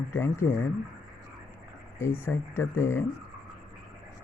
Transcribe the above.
ট্যাঙ্কের এই সাইডটাতে।